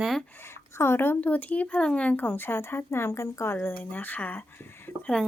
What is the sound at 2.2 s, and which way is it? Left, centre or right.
Speech, left.